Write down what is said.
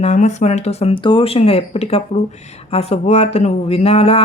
నామస్మరణతో సంతోషంగా ఎప్పటికప్పుడు ఆ శుభవార్త నువ్వు వినాలా.